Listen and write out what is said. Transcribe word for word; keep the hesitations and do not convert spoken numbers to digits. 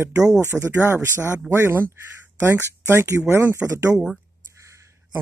A door for the driver's side. Waylon, thanks, thank you, Waylon, for the door.